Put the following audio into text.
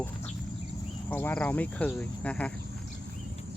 เพราะว่าเราไม่เคยนะคะ